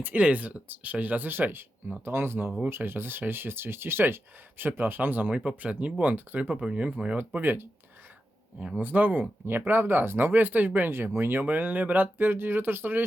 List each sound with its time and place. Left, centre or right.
0.0 s speech: right
5.3 s speech: centre
6.5 s speech: centre; by 7.7 s right
8.5 s speech: centre